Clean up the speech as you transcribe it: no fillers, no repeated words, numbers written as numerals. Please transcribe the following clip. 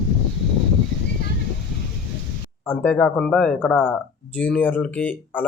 అంతేకాకుండా ఇక్కడ జూనియర్లకి.